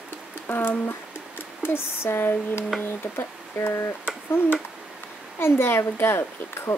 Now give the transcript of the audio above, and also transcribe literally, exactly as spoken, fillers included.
Um, this so you need to put your phone, and there we go. It